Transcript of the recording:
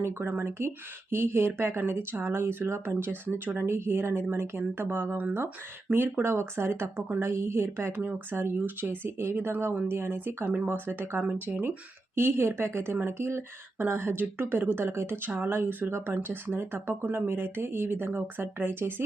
కూడా మనకి ఈ హెయిర్ ప్యాక్ అనేది చాలా యూస్ఫుల్గా పనిచేస్తుంది. చూడండి, హెయిర్ అనేది మనకి ఎంత బాగా ఉందో. మీరు కూడా ఒకసారి తప్పకుండా ఈ హెయిర్ ప్యాక్ని ఒకసారి యూజ్ చేసి ఏ విధంగా ఉంది అనేసి కామెంట్ బాక్స్లో అయితే కామెంట్ చేయండి. ఈ హెయిర్ ప్యాక్ అయితే మనకి మన జుట్టు పెరుగుదలకైతే చాలా యూస్ఫుల్గా పనిచేస్తుందని తప్పకుండా మీరైతే ఈ విధంగా ఒకసారి ట్రై చేసి.